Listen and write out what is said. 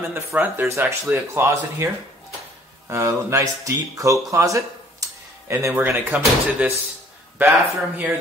In the front, there's actually a closet here. A nice deep coat closet. And then we're going to come into this bathroom here.